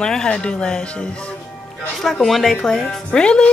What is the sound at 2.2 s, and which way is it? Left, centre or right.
Speech, centre.